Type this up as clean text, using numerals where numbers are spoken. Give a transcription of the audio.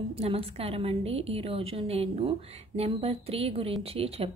నమస్కారం అండి. ఈరోజు నేను నెంబర్ 3 గురించి.